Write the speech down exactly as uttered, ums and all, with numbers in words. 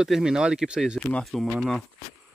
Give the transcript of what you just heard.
Terminar, olha aqui pra vocês verem, continuar filmando, ó.